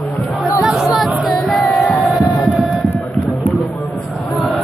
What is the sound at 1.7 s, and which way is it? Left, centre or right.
Music, left.